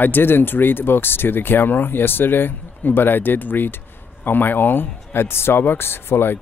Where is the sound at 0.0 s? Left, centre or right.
Left.